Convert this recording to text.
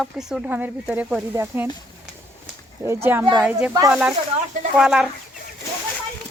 কিছু ঢমের ভিতরে করি। দেখেন এই যে আমরা এই যে কলার।